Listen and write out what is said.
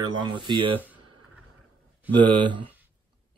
Along with the